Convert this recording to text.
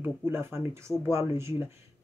Beaucoup la famille, il faut boire le jus là.